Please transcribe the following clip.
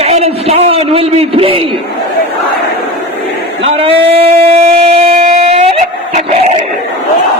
Palestine will be free. নারায়ে তাকবীর।